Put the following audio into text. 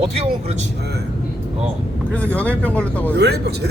어떻게 보면 그렇지. 네. 어. 그래서 연예인병 걸렸다고. 연예인병 제대로.